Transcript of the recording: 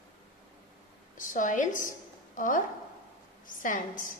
Soils or sands.